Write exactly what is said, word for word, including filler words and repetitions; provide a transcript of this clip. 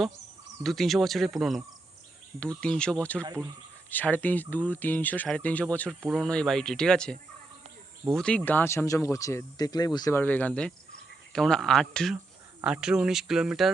দু তিনশো বছরের পুরনো, দু তিনশো বছর পুরো, সাড়ে তিন দু তিনশো সাড়ে তিনশো বছর পুরনো এই বাড়িটি, ঠিক আছে। বহুতই গা ছমছম করছে, দেখলেই বুঝতে পারবে এখান থেকে। কেননা আঠেরো আঠেরো উনিশ কিলোমিটার।